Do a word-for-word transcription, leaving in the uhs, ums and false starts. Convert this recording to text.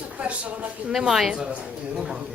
Перша вона Немає. Зараз.